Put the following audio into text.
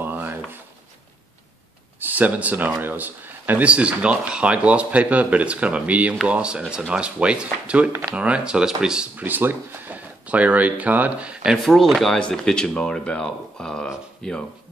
5, 7 scenarios. And this is not high gloss paper, but it's kind of a medium gloss, and it's a nice weight to it. All right, so that's pretty slick. Player aid card. And for all the guys that bitch and moan about, you know,